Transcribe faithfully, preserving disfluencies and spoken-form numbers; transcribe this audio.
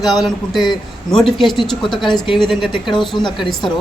కావాలనుకుంటే నోటిఫికేషన్ ఇచ్చి కొత్త కాలేజీకి ఏ విధంగా అయితే ఎక్కడ వస్తుందో అక్కడ ఇస్తారో.